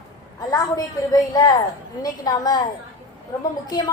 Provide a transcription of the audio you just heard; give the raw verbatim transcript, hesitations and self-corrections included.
அல்லாஹுடைய கிருபையில இன்னைக்கு நாம ரொம்ப முக்கியமான.